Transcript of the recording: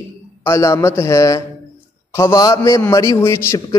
अलामत है। ख्वाब में मरी हुई छिपकली।